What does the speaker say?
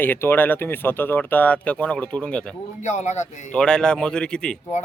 हे तोडायला तुम्ही स्वतः तोडतात का कोणाकडे तोडून घेता? तोडून घ्यावं लागत आहे. तोडायला मजुरी किती?